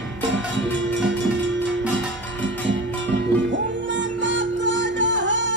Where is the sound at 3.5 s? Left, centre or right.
Right.